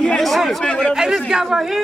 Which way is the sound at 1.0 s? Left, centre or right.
Centre.